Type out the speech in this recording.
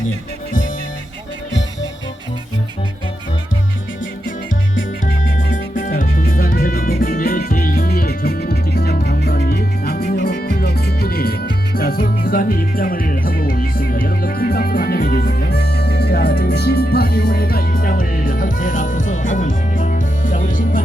자, 군산 새만금공제 제2의 전국직장 박람회 및 남녀 클럽 축구대회. 자, 선수단이 입장을 하고 있습니다. 여러분들 큰 박수로 환영해 주시죠. 자, 지금 심판위원회가 입장을 제일 앞서서 하고 있습니다. 자, 우리 심판.